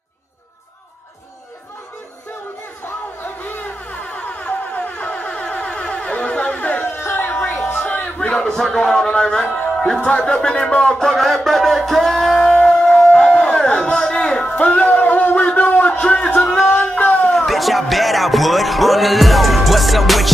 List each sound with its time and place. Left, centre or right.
3.2 s music: left
7.0 s music: left
7.7 s speech: left; by 12.5 s centre
12.6 s crowd: centre
14.7 s a sound: left
16.0 s speech: centre
16.3 s music: centre
17.3 s speech: centre